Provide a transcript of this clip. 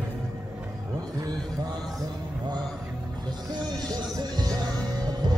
Und wir fahren zum Hafen des Fischers Fischern.